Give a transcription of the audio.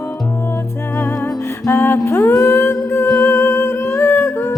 아픈.